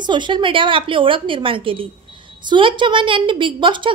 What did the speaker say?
Social मीडियावर आपली ओळख निर्माण केली. सूरज चव्हाण यांनी बिग बॉसच्या.